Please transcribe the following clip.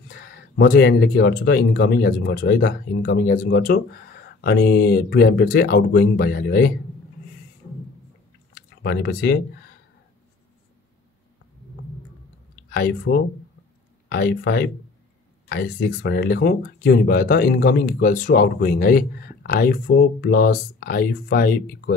म चाहिँ यहाँनिर के गर्छु त, इन्कमिङ एजुम गर्छु है त, इन्कमिङ एजुम गर्छु अनि 2 एम्पियर चाहिँ आउटगोइङ भइहाल्यो है। भनेपछि I4 I5 I6 भनेर लेखौँ। के हुने भयो त, incoming equals to outgoing है। I4 plus I5 equal।